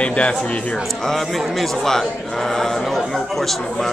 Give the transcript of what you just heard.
Named after you here. It means a lot. No question about